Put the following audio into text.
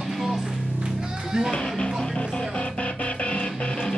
Awesome. If you weren't there, you fucking missed out.